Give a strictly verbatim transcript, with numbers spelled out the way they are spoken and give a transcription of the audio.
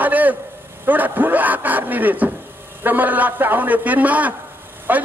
एउटा ठुलो आकार लिनेछ र मलाई लाग्छ आउने दिनमा।